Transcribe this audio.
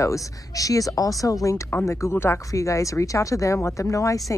She is also linked on the Google Doc for you guys. Reach out to them, let them know I sent